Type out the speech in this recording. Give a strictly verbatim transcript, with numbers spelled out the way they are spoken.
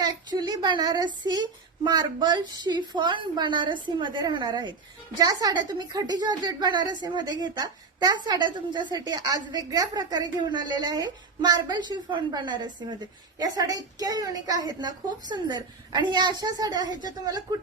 Actually Banarasi marble chiffon बनारसीमध्ये राहणार आहेत. ज्या साड्या तुम्ही खटी जॉर्जेट बनारसीमध्ये घेता, त्या साड्या तुमच्यासाठी आज वेगळ्या प्रकारे घेऊन आलेल्या आहे मार्बल शिफॉन बनारसीमध्ये. या साड्या इतक्या युनिक आहेत ना, खूप सुंदर. आणि या अशा साड्या आहेत ज्या तुम्हाला कुठे